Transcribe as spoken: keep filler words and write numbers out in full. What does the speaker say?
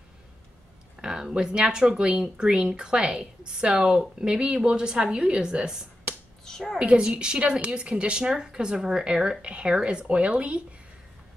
Um, with natural green, green clay. So maybe we'll just have you use this. Sure. Because you, she doesn't use conditioner because of her hair, hair is oily.